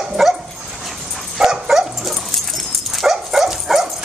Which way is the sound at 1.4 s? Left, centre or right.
Centre.